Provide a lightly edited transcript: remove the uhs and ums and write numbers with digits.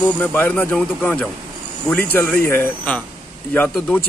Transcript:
वो मैं बाहर ना जाऊं तो कहाँ जाऊं? गोली चल रही है। हाँ। या तो दो।